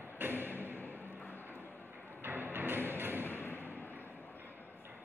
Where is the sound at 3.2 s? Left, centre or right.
Left.